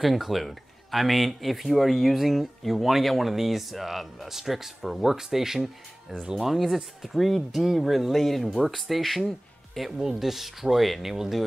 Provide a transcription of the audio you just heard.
Conclude. I mean, if you are using, you want to get one of these Strix for workstation, as long as it's 3D related workstation, it will destroy it and it will do